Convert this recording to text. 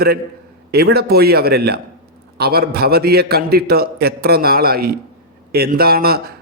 എവിടെ പോയി അവരെല്ലാം? അവർ ഭവതിയെ കണ്ടിട്ട് എത്ര നാളായി? എന്താണ്?